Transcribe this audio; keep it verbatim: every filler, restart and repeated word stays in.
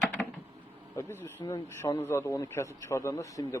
Və biz üstündən şanı zadı onu kəsib çıxardanda sim də.